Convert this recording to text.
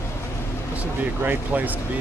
This would be a great place to be.